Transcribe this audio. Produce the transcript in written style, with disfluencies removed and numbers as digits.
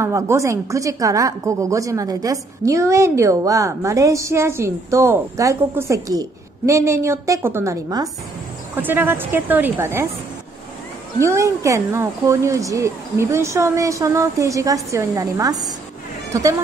は午前9時から午後5時までです。入園料はマレーシア人と外国籍、年齢によって異なります。こちらがチケット売り場です。入園券の購入時、身分証明書の提示が必要になります。とても